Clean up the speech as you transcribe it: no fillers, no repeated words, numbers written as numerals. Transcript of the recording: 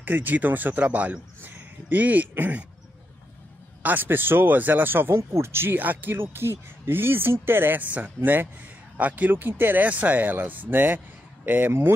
Acreditam no seu trabalho. E as pessoas, elas só vão curtir aquilo que lhes interessa, né? Aquilo que interessa a elas, né?